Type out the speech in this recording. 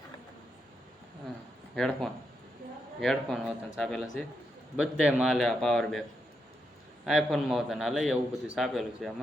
Headphone હોતન છાપેલા છે. બધાયમાં હાલે આ પાવર બેંક. આઈફોનમાં હોતન હાલે એવું બધું છાપેલું છે આમાં.